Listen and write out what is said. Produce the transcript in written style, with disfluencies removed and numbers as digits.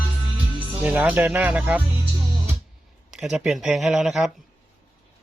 นี่นะเดินหน้านะครับ ก็จะเปลี่ยนเพลงให้แล้วนะครับ